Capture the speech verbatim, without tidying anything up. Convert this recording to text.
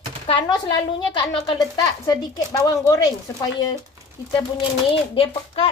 Kak Noh selalunya Kak Noh akan letak sedikit bawang goreng supaya kita punya ni dia pekat.